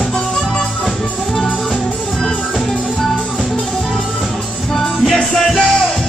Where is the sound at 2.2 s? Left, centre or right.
Centre.